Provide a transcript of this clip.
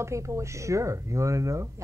People what you Sure. You want to know?